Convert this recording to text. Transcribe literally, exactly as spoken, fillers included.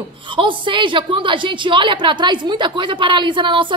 Ou seja, quando a gente olha para trás, muita coisa paralisa na nossa